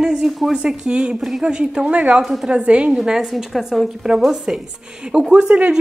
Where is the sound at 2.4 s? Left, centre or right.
Right.